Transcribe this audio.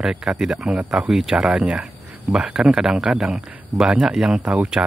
Mereka tidak mengetahui caranya. Bahkan kadang-kadang banyak yang tahu cara.